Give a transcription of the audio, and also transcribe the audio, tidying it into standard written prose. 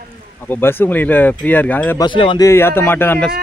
அப்போ பஸ்ஸு உங்களுக்கு இல்லை ஃப்ரீயாக இருக்குது. அந்த பஸ்ஸில் வந்து ஏற்ற மாட்டேன்.